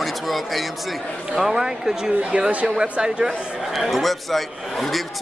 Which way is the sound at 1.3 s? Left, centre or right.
Centre.